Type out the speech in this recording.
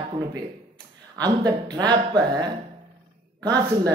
பேர். அந்த ட்ராப்பை காசு இல்லை.